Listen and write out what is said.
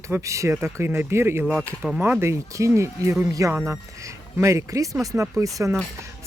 Вообще такий набір: і лак, і помади, і тіні, і рум'яна. Merry Christmas написано.